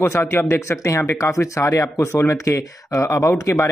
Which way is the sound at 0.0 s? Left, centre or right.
Left.